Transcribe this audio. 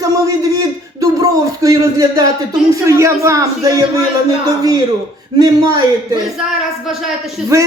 Самовідвід Дубровської розглядати, тому що я вам Написано, що я не заявила маю права? недовіру. Не маєте. Ви зараз вважаєте, що Ви